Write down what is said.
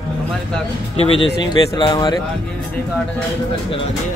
ये विजय सिंह बेसला हमारे।